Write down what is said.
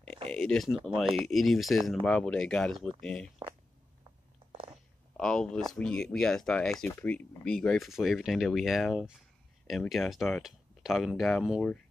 It is not like it even says in the Bible that God is within. All of us, we got to start actually be grateful for everything that we have, and we got to start talking to God more.